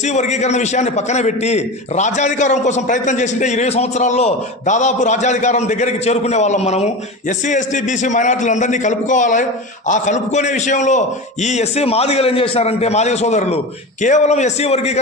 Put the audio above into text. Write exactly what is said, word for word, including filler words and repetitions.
SC వర్గీకరణ విషయాన్ని పక్కన పెట్టి రాజ్యాధికారం కోసం ప్రయత్నం చేసింటే ఇరవై సంవత్సరాల్లో దాదాపు రాజ్యాధికారం దగ్గరికి చేరుకునే వాళ్ళం మనము. SC, ST, BC, మైనార్టీలందరినీ కలుపుకోవాలి. ఆ కలుపుకునే విషయంలో ఈ ఎస్సీ మాదిగలు ఏం చేశారంటే, మాదిగ సోదరులు కేవలం ఎస్సీ వర్గీకరణ.